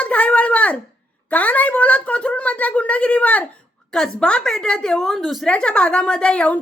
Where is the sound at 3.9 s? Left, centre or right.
Centre.